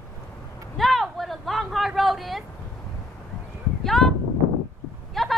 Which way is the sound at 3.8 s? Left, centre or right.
Centre.